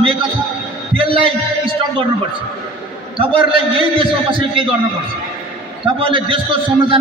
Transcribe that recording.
छ, त्यसलाई स्टप गर्नुपर्छ। तपाईँहरूले यही देशमा बसेर केही गर्नुपर्छ। तपाईँहरूले देशको संरचना।